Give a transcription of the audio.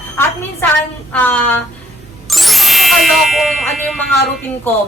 At minsan, titignan ko kayo kung ano yung mga routine ko.